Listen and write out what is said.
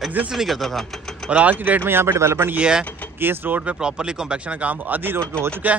Exist नहीं करता था। और आज की डेट में यहाँ पे डेवलपमेंट ये है कि इस रोड पे प्रॉपरली कॉम्पैक्शन का काम आधी रोड पे हो चुका है।